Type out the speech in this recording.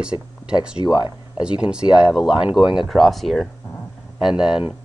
Basic TextGUI. As you can see, I have a line going across here, and then